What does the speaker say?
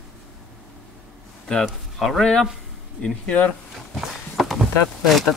That area in here, that way that.